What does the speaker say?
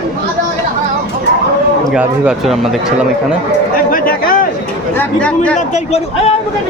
গাভী বাছুর আমরা দেখছিলাম এখানে।